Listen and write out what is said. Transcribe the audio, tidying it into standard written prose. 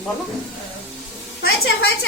বলো। হয়েছে হয়েছে।